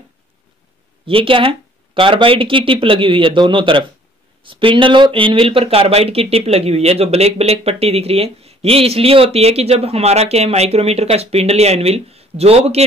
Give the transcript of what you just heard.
ये क्या है, कार्बाइड की टिप लगी हुई है दोनों तरफ, स्पिंडल और एनविल पर कार्बाइड की टिप लगी हुई है, जो ब्लैक ब्लैक पट्टी दिख रही है। ये इसलिए होती है कि जब हमारा क्या है माइक्रोमीटर का स्पिंडल या एनविल जॉब के